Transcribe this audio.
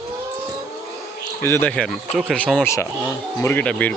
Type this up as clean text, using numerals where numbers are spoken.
এই যে দেখেন চোখের সমস্যা, মুরগিটা বের।